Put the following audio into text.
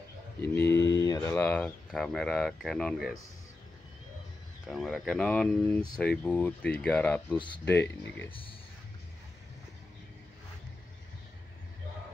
Ini adalah kamera Canon guys. Kamera Canon 1300D ini guys.